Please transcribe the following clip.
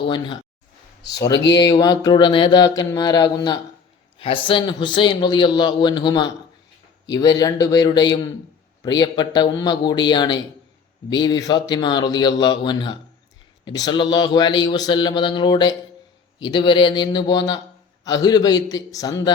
അൻഹ. സ്വർഗീയ യുവാക്കളുടെ നേതാക്കന്മാരാകുന്ന ഹസൻ ഹുസൈൻ റളിയല്ലാഹു അൻഹുമ ഇവർ രണ്ടുപേരുടെയും പ്രിയപ്പെട്ട ഉമ്മ കൂടിയാണ് ബീവി ഫാത്തിമ റളിയല്ലാഹു അൻഹ. നബി സല്ലല്ലാഹു അലൈഹി വസല്ലം തങ്ങളുടെ ഇതുവരെ നിന്നുപോന്ന അഹ്ലുബൈത്ത്.